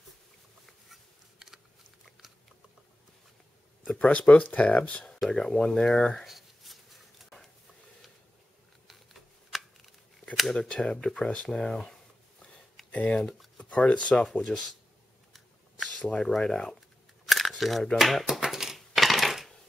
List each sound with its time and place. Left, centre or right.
1.4 s biting: centre
3.8 s speech: centre
4.1 s speech: left
5.3 s speech: centre
6.2 s a sound: centre
8.8 s computer keyboard: centre
10.5 s speech: centre
12.9 s speech: left
13.2 s a sound: centre
13.7 s speech: left
16.0 s speech: centre
17.3 s camera: centre
17.9 s typewriter: centre